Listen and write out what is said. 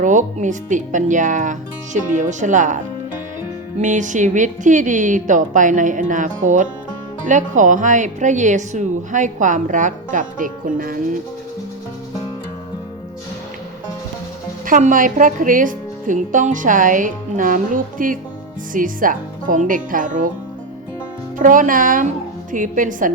กมีสติปัญญา เฉลียวฉลาด มีชีวิตที่ดีต่อไปในอนาคต และขอให้พระเยซูให้ความรักกับเด็กคนนั้น ทำไมพระคริสต์ถึงต้องใช้น้ำลูบที่ศีรษะของเด็กทารก เพราะน้ำถือเป็นสัญ